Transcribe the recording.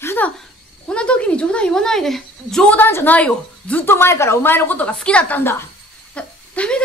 やだ、こんな時に冗談言わないで。冗談じゃないよ。ずっと前からお前のことが好きだったんだ。ダメだ。